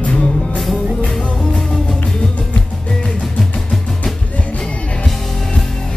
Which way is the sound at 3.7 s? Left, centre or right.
Centre.